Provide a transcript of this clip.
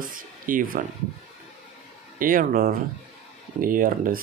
Even either near the.